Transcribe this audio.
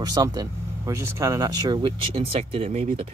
Or something. We're just kind of not sure which insect did it. Maybe the